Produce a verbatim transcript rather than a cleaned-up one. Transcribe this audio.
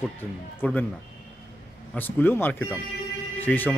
করতেন করবেন না। আর স্কুলেও মার খেতাম সেই সময়।